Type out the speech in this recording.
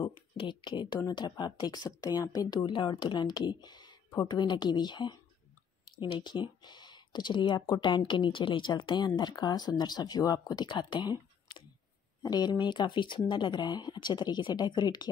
Gate के दोनों तरफ आप देख सकते हो यहाँ पे दूल्हा और दुल्हन की फोटोएं लगी हुई है, ये देखिए। तो चलिए आपको टेंट के नीचे ले चलते हैं, अंदर का सुंदर सा व्यू आपको दिखाते हैं। रियल में ये काफ़ी सुंदर लग रहा है, अच्छे तरीके से डेकोरेट किया।